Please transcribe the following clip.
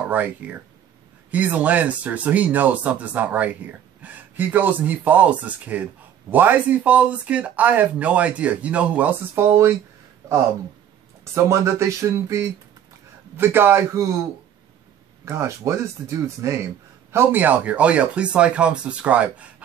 Right here. He's a Lannister, so he knows something's not right here. He goes and he follows this kid. Why is he following this kid? I have no idea. You know who else is following? Someone that they shouldn't be? The guy who... Gosh, what is the dude's name? Help me out here. Oh yeah, please like, comment, subscribe.